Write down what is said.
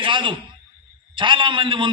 కాదు, చాలా మంది ముందు.